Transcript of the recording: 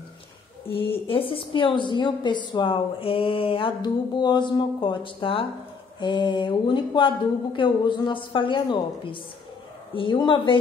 E esse espiãozinho, pessoal, é adubo Osmocote, tá? É o único adubo que eu uso nas Phalaenopsis. E uma vez